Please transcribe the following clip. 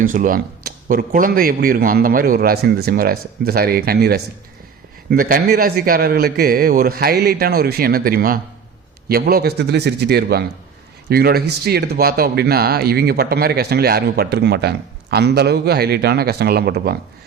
சொல்லுவாங்க. ஒரு குழந்தை எப்படி இருக்கும் அந்த மாதிரி ஒரு ராசி இந்த சிம்மராசி, இந்த சாரி கன்னிராசி. இந்த கன்னிராசிக்காரர்களுக்கு ஒரு ஹைலைட்டான ஒரு விஷயம் என்ன தெரியுமா? எவ்வளோ கஷ்டத்துலேயும் சிரிச்சிட்டே இருப்பாங்க. இவங்களோட ஹிஸ்ட்ரி எடுத்து பார்த்தோம் அப்படின்னா இவங்க பட்ட மாதிரி கஷ்டங்கள் யாருமே பட்டிருக்க மாட்டாங்க. அந்த அளவுக்கு ஹைலைட்டான கஷ்டங்கள்லாம் பட்டிருப்பாங்க.